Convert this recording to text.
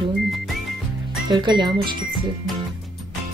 Только лямочки цветные.